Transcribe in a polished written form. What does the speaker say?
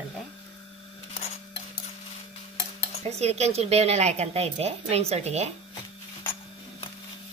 Friends, ಇದಕ್ಕೆ ಒಂಚೂರು ಬೇವಿನೆಲ್ಲ ಹಾಕಂತ ಇದ್ದೆ ಮೆಣಸೊಟ್ಟಿಗೆ.